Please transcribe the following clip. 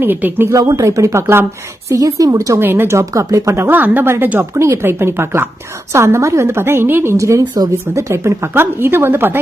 நீங்க டெக்னிக்கலாவும் ட்ரை பண்ணி பார்க்கலாம். சிஎஸ்சி முடிச்சவங்க என்ன ஜாப்க்கு அப்ளை பண்றாங்களோ அந்த மாதிரியான ஜாப்க்கு நீங்க ட்ரை பண்ணி பார்க்கலாம். ஸோ அந்த மாதிரி வந்து பார்த்தா Indian engineering service வந்து ட்ரை பண்ணி பார்க்கலாம். இது வந்து பார்த்தா.